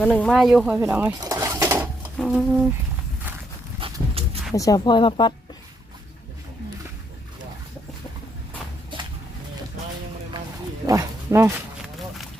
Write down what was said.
ก็หนึ่งมาอยู่พ่อพี่น้องเอ้ย ไปเสียพ่อยมาปัด ว่ะเนาะ.